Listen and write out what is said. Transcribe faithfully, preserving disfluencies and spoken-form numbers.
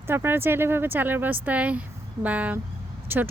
তো আপনারা চাইলে এভাবে চালের বস্তায় বা ছোট।